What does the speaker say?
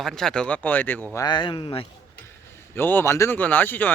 한 차 더 갖고 와야 되고. 아이, 요거 만드는 건 아시죠?